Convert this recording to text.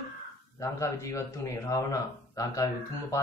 ලංකාවේ ජීවත් වුණේ රාවණා ලංකාවේ උතුම්ම.